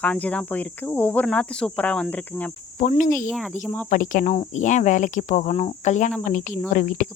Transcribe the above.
காஞ்சு தான் போயிருக்கு. ஒவ்வொரு நாற்று சூப்பராக வந்திருக்குங்க. பொண்ணுங்க ஏன் அதிகமாக படிக்கணும், ஏன் வேலைக்கு போகணும், கல்யாணம் பண்ணிவிட்டு இன்னொரு வீட்டுக்கு